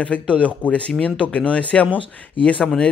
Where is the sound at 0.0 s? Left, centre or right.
Left.